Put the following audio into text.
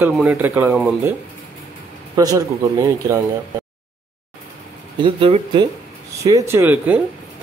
முன்னேற்ற கழகம் வந்து ப்ரெஷர் குக்கர்லேயும் நிற்கிறாங்க. இது தவிர்த்து சுயேட்சைகளுக்கு.